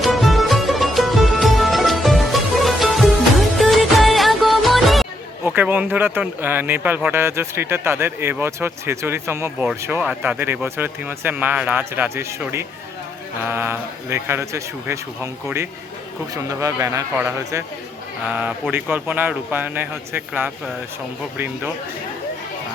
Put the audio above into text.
দুর্গার আগমনে। ওকে বন্ধুরা, তো নেপাল ভট্টাচার্য স্ট্রিটে তাদের এবছর 46তম বর্ষ, আর তাদের এবছরের থিম হচ্ছে মা রাজ রাজেশ্বরী। লেখা রয়েছে শুভে শুভঙ্করী। খুব সুন্দরভাবে ব্যানার করা হয়েছে। পরিকল্পনা রূপায়ণে হচ্ছে ক্লাব সম্ভববৃন্দ।